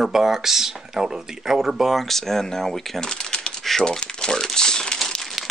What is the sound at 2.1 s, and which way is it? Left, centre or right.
Speech, centre.